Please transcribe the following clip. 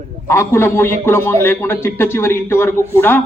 ఆ కులము ఈ కులము అని లేకుండా చిట్ట చివరి ఇంటి వరకు కూడా.